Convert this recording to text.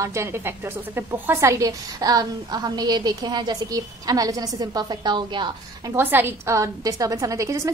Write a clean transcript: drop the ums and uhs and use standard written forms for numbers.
Genetic factors हो सकते हैं। बहुत सारी हमने ये देखे हैं, जैसे कि एमेलोजेनेसिस इम्परफेक्टा हो गया, एंड बहुत सारी डिस्टर्बेंस हमने देखे जिसमें।